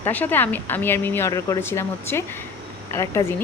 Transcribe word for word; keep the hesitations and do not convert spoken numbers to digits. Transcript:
তার সাথে আমি আমি আর মিমি অর্ডার করেছিলাম হচ্ছে আর একটা জিনিস।